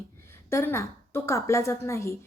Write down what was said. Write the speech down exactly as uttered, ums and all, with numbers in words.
तर ना तो कापला जात नाही.